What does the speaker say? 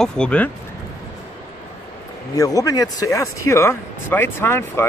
Aufrubbeln. Wir rubbeln jetzt zuerst hier zwei Zahlen frei.